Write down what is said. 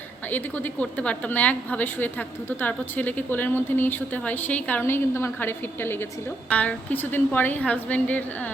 এদিক ওদিক করতে পারতাম না, একভাবে শুয়ে থাকতে হতো। তারপর ছেলেকে কোলের মধ্যে নিয়ে শুতে হয়, সেই কারণেই কিন্তু আমার ঘাড়ে ফিটটা লেগেছিলো। আর কিছুদিন পরেই হাজব্যান্ডের